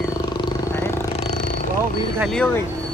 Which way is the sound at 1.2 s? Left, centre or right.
Centre.